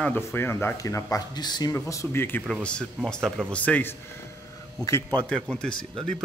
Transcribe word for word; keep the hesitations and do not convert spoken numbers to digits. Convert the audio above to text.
Foi andar aqui na parte de cima. Eu vou subir aqui para você mostrar para vocês o que que pode ter acontecido. Ali, por